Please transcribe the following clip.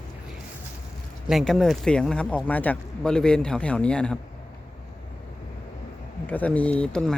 แหล่งกำเนิดเสียงนะครับ ออกมาจากบริเวณแถวๆนี้นะครับ ก็จะมีต้นไม้